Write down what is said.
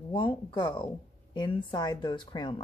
Won't go inside those crayon lines.